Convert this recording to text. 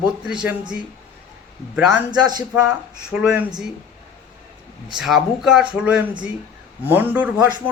32 mg, ব্রাঞ্জা শিফা 16 mg, ঝাবুকা 16 mg, মন্ডুর ভস্ম।